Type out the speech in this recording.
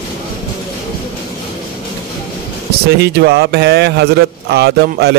सही जवाब है हज़रत आदम।